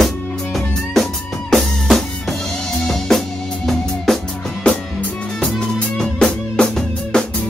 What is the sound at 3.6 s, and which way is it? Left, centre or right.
Music, centre.